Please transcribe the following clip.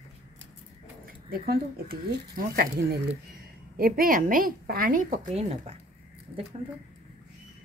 ଦେଖନ୍ତୁ, ଏତିକି ମୁଁ କାଢ଼ି ନେଲି। ଏବେ ଆମେ ପାଣି ପକାଇ ନେବା। ଦେଖନ୍ତୁ।